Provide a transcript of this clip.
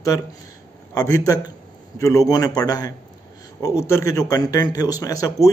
उत्तर अभी तक जो लोगों ने पढ़ा है और उत्तर के जो कंटेंट है उसमें ऐसा कोई।